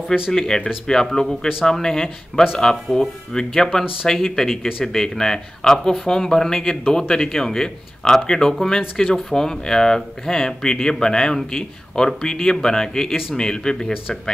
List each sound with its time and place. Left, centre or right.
0.1 s speech: centre